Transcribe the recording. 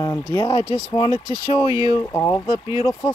And yeah, I just wanted to show you all the beautiful